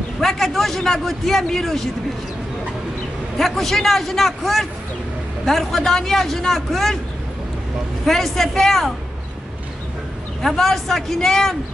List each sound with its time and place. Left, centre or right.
0.2 s a man's voice: centre
3.3 s a man's voice: centre
8.1 s a man's voice: centre
10.4 s a man's voice: centre